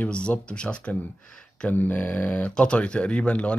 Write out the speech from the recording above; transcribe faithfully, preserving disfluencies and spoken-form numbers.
بالظبط، مش عارف، كان كان آه، قطري تقريبا لو أنا.